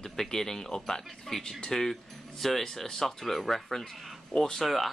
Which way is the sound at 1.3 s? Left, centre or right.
Centre.